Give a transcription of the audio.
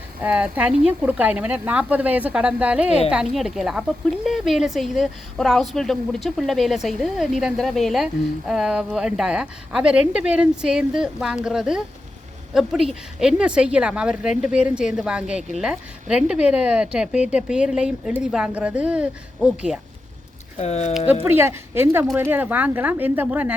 தனியாக கொடுக்காயினம். ஏன்னா 40 வயசு கடந்தாலே தனியாக எடுக்கல. அப்போ பிள்ளை வேலை செய்து ஒரு ஹவுஸ் பில்டிங் முடிச்சு பிள்ளை வேலை செய்து நிரந்தர வேலை வேண்டாங்க. அவ ரெண்டு பேரும் சேர்ந்து வாங்குறது எப்படி, என்ன செய்யலாம்? அவர் ரெண்டு பேரும் சேர்ந்து வாங்கல, ரெண்டு பேரை பேர்லையும் எழுதி வாங்குறது ஓகேயா? எப்படி, எந்த முறையிலையும் அதை வாங்கலாம், எந்த முறை?